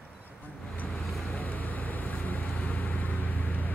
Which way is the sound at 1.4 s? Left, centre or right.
Left.